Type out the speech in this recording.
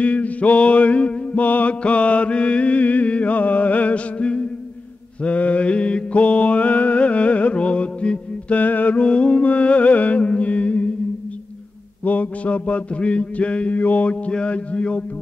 Ζωή μακαρία έστι, θεϊκό έρωτι πτερουμένης. Δόξα Πατρί και Υιό και Αγίο.